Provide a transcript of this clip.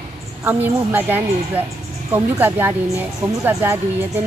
အောင်မြင်မှုမှတ်တမ်းတွေအတွက် ဂုဏ်ပြုကတ်ပြားတွေနဲ့ ဂုဏ်ပြုကတ်ပြားတွေရဲ့သင်